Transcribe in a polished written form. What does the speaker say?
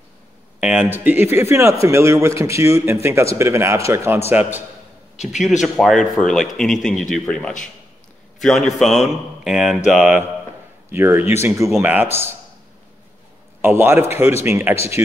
And if you're not familiar with compute and think that's a bit of an abstract concept, compute is required for like anything you do pretty much. If you're on your phone and you're using Google Maps, a lot of code is being executed.